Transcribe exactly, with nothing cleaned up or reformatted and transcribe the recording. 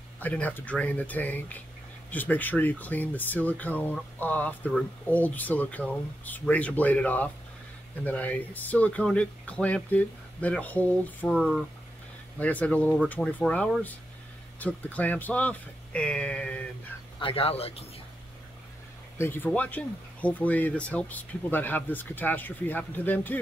I didn't have to drain the tank. Just make sure you clean the silicone off, the old silicone, razor blade it off. And then I siliconed it, clamped it, let it hold for, like I said, a little over twenty-four hours. Took the clamps off, and I got lucky. Thank you for watching. Hopefully this helps people that have this catastrophe happen to them too.